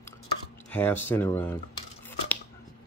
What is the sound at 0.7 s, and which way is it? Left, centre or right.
Speech, centre.